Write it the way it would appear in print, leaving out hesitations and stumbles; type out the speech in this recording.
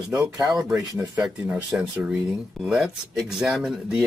There's no calibration affecting our sensor reading. Let's examine the